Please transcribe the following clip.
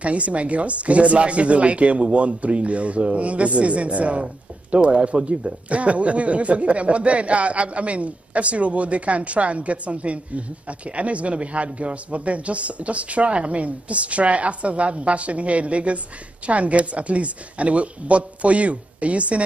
Can you see my girls? Can you see last season we came, we won 3-0. So this season, so. Don't worry, I forgive them. Yeah, we forgive them. But then, I mean, FC Robo, they can try and get something. Okay, I know it's going to be hard, girls, but then just try. I mean, just try after that bashing here in Lagos, try and get at least. Anyway, but for you, are you seeing